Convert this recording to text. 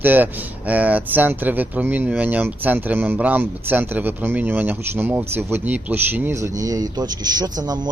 Центри випромінювання, центри мембран, центри випромінювання гучномовців в одній площині з однієї точки. Що це нам може?